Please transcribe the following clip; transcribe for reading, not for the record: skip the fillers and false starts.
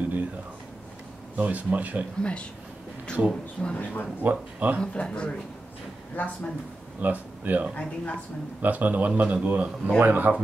Days ah. Now it's March, right? March. So what? Huh? Last month. Last, yeah. I think last month. Last month, 1 month ago lah. No, 1.5.